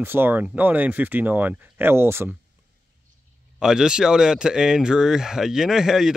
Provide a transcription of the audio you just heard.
Florin, 1959. How awesome. I just yelled out to Andrew, you know how you